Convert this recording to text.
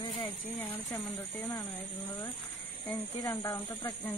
രാജി, ഞങ്ങൾ ചെമ്മന്തൊട്ടിയിൽ നിന്നാണ് വരുന്നത്. എനിക്ക് രണ്ടാമത്തെ പ്രഗ്നൻസി.